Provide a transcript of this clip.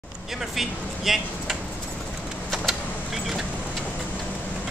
Viens, Murphy, viens. Doudou.